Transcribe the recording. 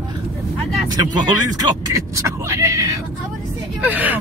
I got The police gonna get your ass. I wanna sit here.